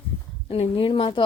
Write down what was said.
અને નીણમાં તો.